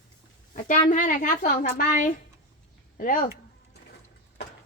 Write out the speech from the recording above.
อาจารย์ให้หน่อยครับสองสามใบ เร็ว